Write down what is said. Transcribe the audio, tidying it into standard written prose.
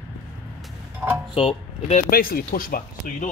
So they're basically pushback, so you don't